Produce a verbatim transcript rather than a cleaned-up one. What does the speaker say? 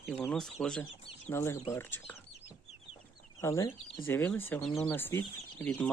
І воно схоже на легбарчика. Але з'явилося воно на світ від.